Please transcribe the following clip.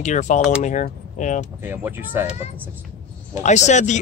You're following me here. Yeah. Okay, and what'd you say about the 6? I said the